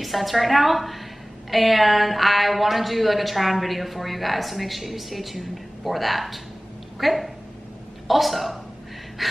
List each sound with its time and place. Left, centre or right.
0.0 s a woman's voice: centre